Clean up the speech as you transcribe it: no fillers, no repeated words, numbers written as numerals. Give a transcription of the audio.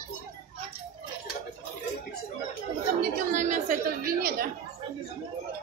Там где темное мясо, это в вине, да?